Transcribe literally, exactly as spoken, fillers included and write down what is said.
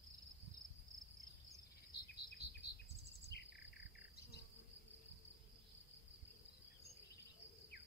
(no speech)